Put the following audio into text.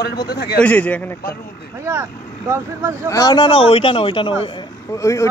ওই যে এখানে একটা। ভাইয়া ডলফিন মাছ। না না, ওইটা না, ওইটা না, ওই।